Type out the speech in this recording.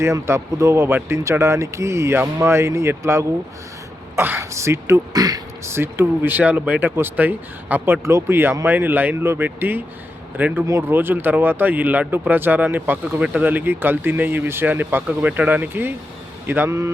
తప్పుదోవ పట్టించడానికి ఈ అమ్మాయిని ఎట్లాగూ సిట్టు విషయాలు బయటకు వస్తాయి. అప్పట్లోపు ఈ అమ్మాయిని లైన్లో పెట్టి 2-3 రోజుల తర్వాత ఈ లడ్డు ప్రచారాన్ని పక్కకు పెట్టదలిగి కల్తీ నెయ్యి విషయాన్ని పక్కకు పెట్టడానికి ఇదంతా.